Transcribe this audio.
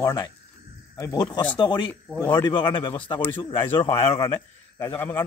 পোহৰ নাই। আমি বহুত কষ্ট কৰি পোহৰ দিবৰ কাৰণে ব্যৱস্থা কৰিছোঁ ৰাইজৰ সহায়ৰ কাৰণে, ৰাইজক আমি কাৰণ।